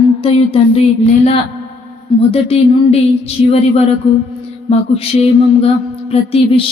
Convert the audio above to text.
అంతయు తండ్రి, నెల మొదటి నుండి చివరి వరకు మాకు క్షేమంగా ప్రతి.